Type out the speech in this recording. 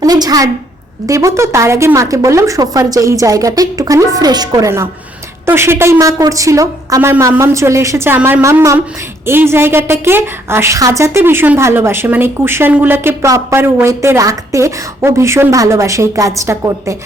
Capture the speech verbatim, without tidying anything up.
মানে ঝাড় দেবো তো তার আগে মাকে বললাম সোফার যে এই জায়গাটা একটুখানি ফ্রেশ করে নাও। তো সেটাই মা করছিল। আমার মাম্মাম চলে এসেছে। আমার মাম্মাম এই জায়গাটাকে সাজাতে ভীষণ ভালোবাসে, মানে কুশনগুলোকে প্রপার ওয়েতে রাখতে ও ভীষণ ভালোবাসে এই কাজটা করতে।